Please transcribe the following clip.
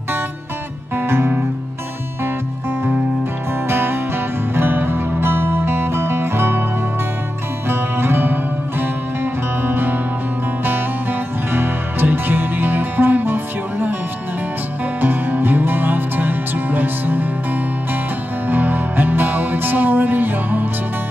Taken in the prime of your life night, you won't have time to blossom. And now it's already autumn.